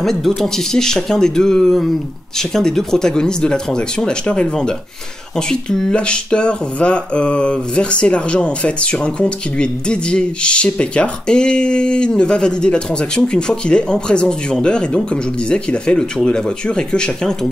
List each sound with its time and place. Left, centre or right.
0.0 s speech: centre